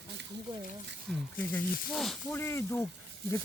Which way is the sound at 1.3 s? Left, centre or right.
Centre.